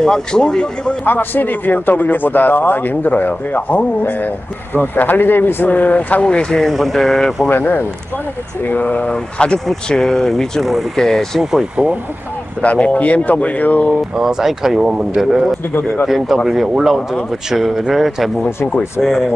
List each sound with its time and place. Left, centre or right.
0.0 s speech: centre
1.0 s speech: left
6.2 s speech: centre
6.6 s speech: centre
7.4 s speech: left
9.1 s speech: centre
11.7 s speech: centre
12.6 s speech: left
14.1 s speech: centre